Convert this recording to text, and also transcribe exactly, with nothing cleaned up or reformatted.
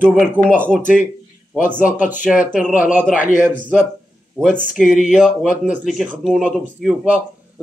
ردوا بالكم اخوتي، وهاد زنقه الشياطين راه الهضرة عليها بزاف، وهاد السكيريه وهاد الناس اللي كيخدموا ناضوا بالسيوفه.